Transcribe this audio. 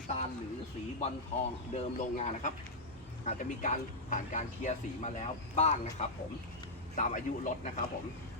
ตาลหรือสีบอลทองเดิมโรงงานนะครับ อาจจะมีการผ่านการเคลียร์สีมาแล้วบ้างนะครับผม ตามอายุรถนะครับผม